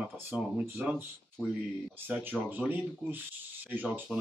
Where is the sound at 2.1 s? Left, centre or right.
Right.